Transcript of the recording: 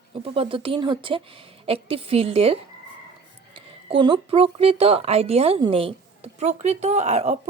উপপাদ্য 3 হচ্ছে একটি ফিল্ডের কোনো প্রকৃত আইডিয়াল নেই। তো প্রকৃত আর।